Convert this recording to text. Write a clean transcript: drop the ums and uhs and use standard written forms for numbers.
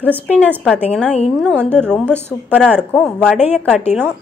Crispiness பார்த்திங்கன்னா இன்னும் வந்து ரொம்ப சூப்பராக இருக்கும். வடையை காட்டிலும்.